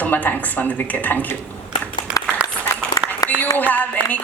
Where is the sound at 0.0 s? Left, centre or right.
Left.